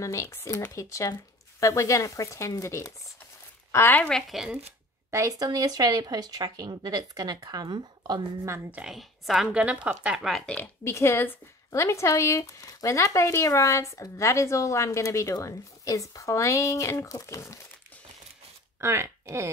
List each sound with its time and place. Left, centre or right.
0.0 s speech: left
3.7 s speech: left
4.3 s a woman's voice: centre
5.1 s speech: right
8.8 s a woman's voice: centre
9.5 s a woman's voice: centre
10.4 s speech: centre
10.8 s speech: left
18.8 s speech: right